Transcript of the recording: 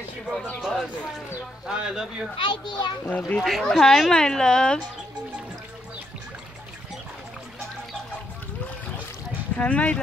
Hi, I love you. Idea. Love you. Hi, my love. Hi, my love.